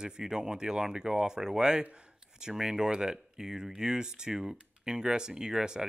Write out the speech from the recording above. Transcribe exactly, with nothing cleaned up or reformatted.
If you don't want the alarm to go off right away, if it's your main door that you use to ingress and egress out